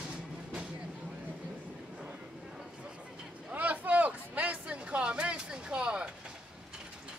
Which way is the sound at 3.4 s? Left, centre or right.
Right.